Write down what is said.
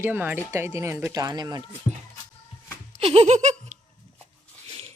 Video ಮಾಡಿತ್ತಾ ಇದ್ದೀನಿ ಅಂದ್ಬಿಟ್ಟು ಆನೆ ಮಾಡಿದ್ವಿ.